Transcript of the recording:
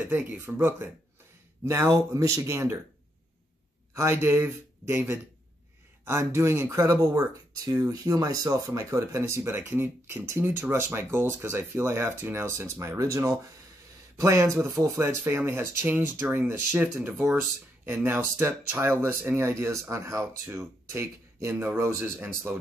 Thank you. From Brooklyn. Now, Michigander. Hi, Dave. David. I'm doing incredible work to heal myself from my codependency, but I can continue to rush my goals because I feel I have to now since my original plans with a full-fledged family has changed during the shift and divorce and now step childless. Any ideas on how to take in the roses and slow